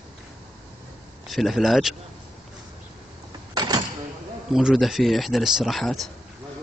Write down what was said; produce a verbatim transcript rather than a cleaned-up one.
في الأفلاج، موجودة في إحدى الاستراحات.